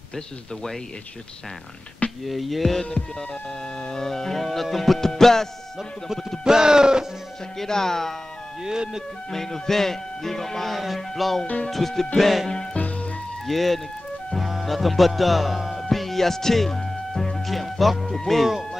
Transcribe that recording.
This is the way it should sound. Yeah, nigga. Nothing but the best. Nothing but the best. Check it out. Yeah, nigga. Main event. Leave my mind blown. Twisted bent. Yeah, nigga. Nothing but the BST. You can't fuck with me.